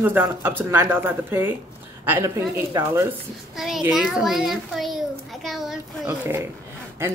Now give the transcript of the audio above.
Goes down up to the $9 I had to pay. I ended up paying $8. Yay Mommy, I got for me. one for you. I got one for you. Okay. And